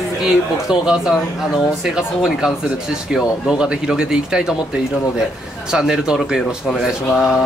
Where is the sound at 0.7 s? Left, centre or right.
Centre.